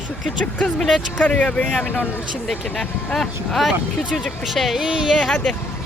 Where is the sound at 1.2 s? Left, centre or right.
Left.